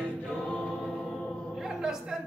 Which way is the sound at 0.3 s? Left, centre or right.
Left.